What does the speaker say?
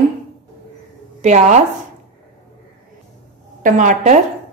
प्याज, टमाटर।